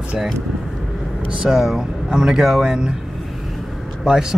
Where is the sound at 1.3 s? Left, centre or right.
Centre.